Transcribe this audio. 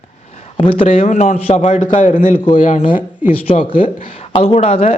അപ്പോൾ ഇത്രയും നോൺ സ്റ്റോപ്പായിട്ട് കയറി നിൽക്കുകയാണ് ഈ സ്റ്റോക്ക്. അതുകൂടാതെ